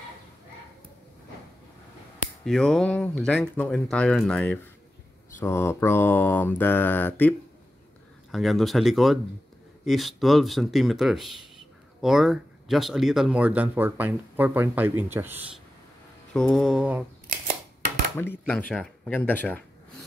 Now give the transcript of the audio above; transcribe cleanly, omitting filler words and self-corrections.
Yung length ng entire knife, so from the tip hanggang doon sa likod, is 12 centimeters or just a little more than 4.5 inches. So, maliit lang siya. Maganda siya.